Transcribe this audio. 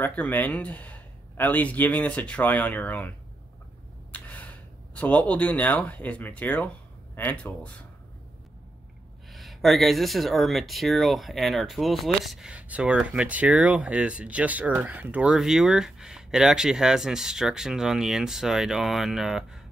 Recommend at least giving this a try on your own. So what we'll do now is material and tools. Alright guys, this is our material and our tools list. So our material is just our door viewer. It actually has instructions on the inside on